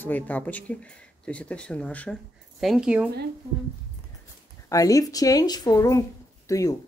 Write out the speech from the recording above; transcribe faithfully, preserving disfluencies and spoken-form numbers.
Свои тапочки. То есть это все наше. Thank you. I leave change for room to you.